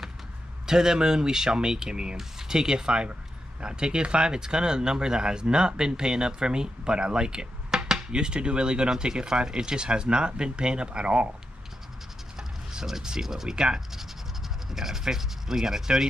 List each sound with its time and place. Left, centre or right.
0.7 s speech: centre
12.4 s speech: centre